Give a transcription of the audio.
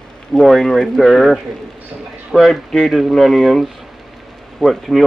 Loin right there. Fried potatoes and onions. What Tennielle